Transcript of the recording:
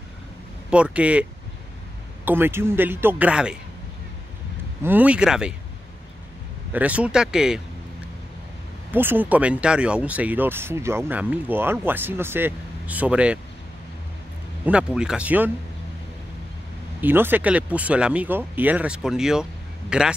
Porque cometió un delito grave, muy grave. Resulta que puso un comentario a un seguidor suyo, a un amigo, algo así, no sé, sobre una publicación. Y no sé qué le puso el amigo y él respondió, gracias.